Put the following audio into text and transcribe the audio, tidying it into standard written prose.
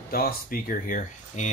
DOS Speaker here,